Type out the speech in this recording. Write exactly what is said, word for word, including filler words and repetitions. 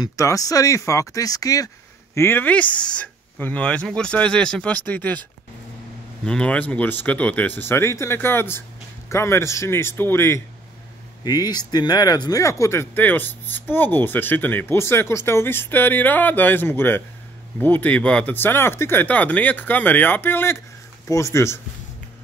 Un tas arī faktiski ir, ir viss. Pag, no aizmugures aiziesim pastīties. Nu, no aizmugures skatoties, es arī te nekādas kameras šinī stūrī īsti neredzu. Nu jā, ko te, te jau spogulis ir šitanī pusē, kurš tev visu te arī rāda aizmugurē. Būtībā tad sanāk tikai tāda nieka kamera jāpieliek. Posties!